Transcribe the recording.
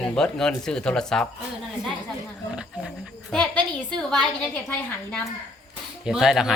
เบิดเงินซื้อโทรศัพท์ เออ นั่นแหละ ได้ส่ำนั้น แต่นี่ซื้อไว้ก็ยังเทพไทยให้นำ เทพไทยละให